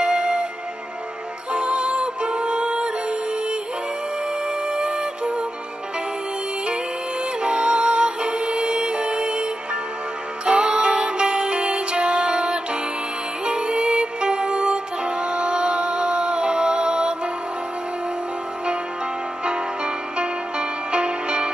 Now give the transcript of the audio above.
Kau beri hidup ilahi, kami jadi putramu.